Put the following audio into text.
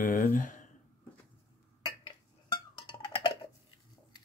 Good.